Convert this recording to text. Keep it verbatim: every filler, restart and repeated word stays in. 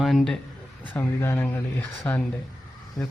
ന്റെ സംവിധാനങ്ങൾ, ഇഹ്സാന്റെ.